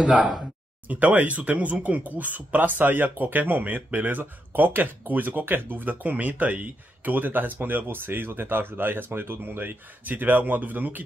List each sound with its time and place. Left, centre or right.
0.0 s speech: right
0.8 s speech: right